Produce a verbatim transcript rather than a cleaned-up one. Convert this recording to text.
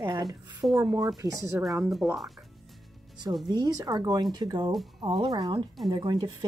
Add four more pieces around the block. So these are going to go all around and they're going to fit.